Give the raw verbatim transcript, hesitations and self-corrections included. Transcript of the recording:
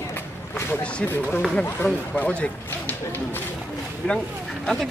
Di situ orang bilang orang pak ojek. Bilang nanti.